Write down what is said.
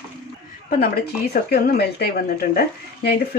അപ്പം നമ്മുടെ ചീസൊക്കെ ഒന്ന് മെൽറ്റായി വന്നിട്ടുണ്ട്. ഞാൻ ഇത്